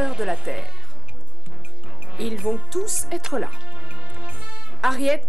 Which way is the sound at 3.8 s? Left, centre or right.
Right.